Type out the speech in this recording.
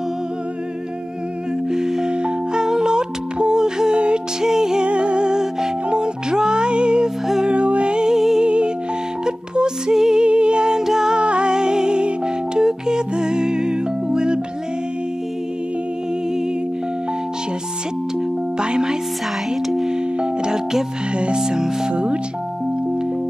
I'll not pull her tail and won't drive her away, but Pussy and I together will play. She'll sit by my side and I'll give her some food.